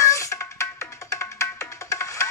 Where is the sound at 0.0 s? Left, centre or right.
Left.